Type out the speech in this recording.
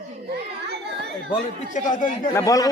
না বল।